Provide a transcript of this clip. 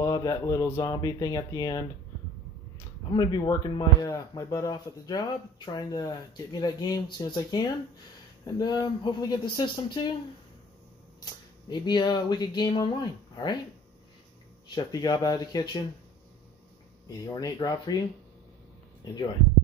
Love that little zombie thing at the end. I'm going to be working my butt off at the job, trying to get me that game as soon as I can, and hopefully get the system too. Maybe we could game online, all right? Chef Bgob out of the kitchen. Made the ornate drop for you. Enjoy.